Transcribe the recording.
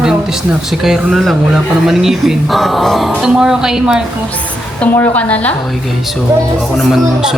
Dentist na. Si Cairo na lang. Wala pa naman ngipin. Tomorrow kay Marcos. Tomorrow ka na lang? Okay guys, so ako naman.